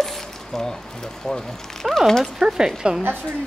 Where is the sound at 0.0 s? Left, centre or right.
Centre.